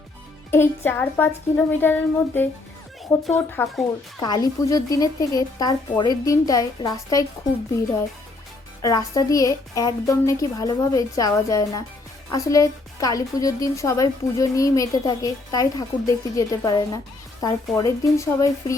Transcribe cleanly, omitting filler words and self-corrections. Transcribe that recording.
এই 4-5 কিলোমিটারের মধ্যে কত ঠাকুর। কালী পুজোর দিনের থেকে তার পরের দিনটায় রাস্তায় খুব ভিড় হয়। রাস্তা দিয়ে একদম নাকি ভালোভাবে যাওয়া যায় না। আসলে কালী পুজোর দিন সবাই পুজো নিয়েই মেতে থাকে, তাই ঠাকুর দেখতে যেতে পারে না। তার পরের দিন সবাই ফ্রি।